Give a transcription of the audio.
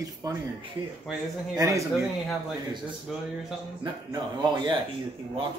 He's funny as shit. Wait, isn't he? Like, And he's a doesn't he have like a disability or something? No. Well, yeah, he walks.